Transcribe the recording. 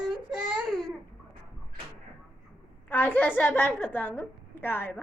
Arkadaşlar, ben kazandım galiba.